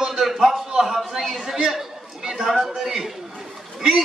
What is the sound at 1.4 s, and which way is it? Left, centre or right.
A woman's voice, right.